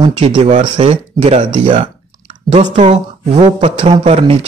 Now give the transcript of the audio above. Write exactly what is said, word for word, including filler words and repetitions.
ऊंची दीवार से गिरा दिया। दोस्तों, वो पत्थरों पर नीचे।